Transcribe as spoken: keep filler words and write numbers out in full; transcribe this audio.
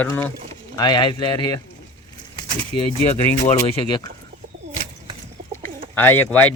ઘરનું આ high flyer છે. પછી હજી એક રિંગ વાળું હશે કે એક આ એક વ્હાઈટ.